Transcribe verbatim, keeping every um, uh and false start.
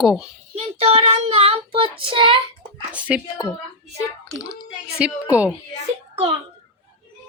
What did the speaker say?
কিন্তু ওর নাম হচ্ছে সিপকো। সিপকো। সিপকো।